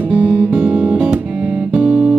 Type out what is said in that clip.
(no speech)